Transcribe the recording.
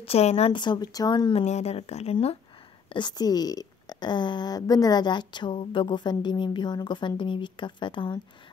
ብቻዬን አንድ ሰው ብቻውን ምን ያደርጋል? እና እስቲ ብንረዳቸው በ GoFundMe ም ቢሆን GoFundMe ቢከፈት አሁን።